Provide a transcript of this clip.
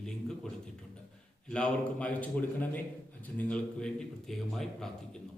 Link കൊടുത്തിട്ടുണ്ട്. എല്ലാവർക്കും അയച്ചു കൊടുക്കണമേ. അച്ഛൻ നിങ്ങൾക്ക് വേണ്ടി പ്രത്യേകമായി പ്രാർത്ഥിക്കുന്നു.